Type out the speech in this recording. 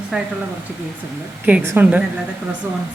ആയിട്ടുള്ള കുറച്ച് കേക്ക്സ് ഉണ്ട്. കേക്ക്സ് ഉണ്ട്. അല്ലാതെ ക്രസോൺസ്.